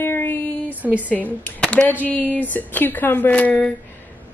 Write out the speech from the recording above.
Berries, let me see, veggies, cucumber,